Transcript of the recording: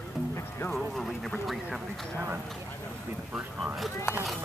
Let's go will lead number 377. This will be the first time.